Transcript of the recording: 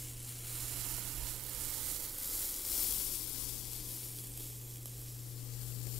(no speech)